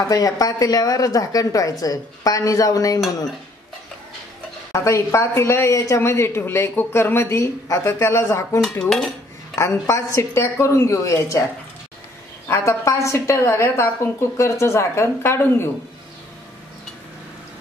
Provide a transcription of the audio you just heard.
आता ह्या पातेल्यावर झाकण ठेवायचं, पाणी जाऊ नये म्हणून. आता ही पातेलं याच्यामध्ये ठेवलंय कुकरमध्ये. आता त्याला झाकून ठेवू आणि 5 शिट्ट्या करून घेऊ याच्या. आता 5 शिट्ट्या झाल्यात, आपण कुकरचं झाकण काढून घेऊ.